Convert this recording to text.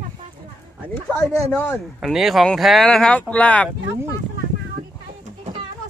อันนี้ใช่แน่นอน อันนี้ของแท้นะครับ ลาก นี้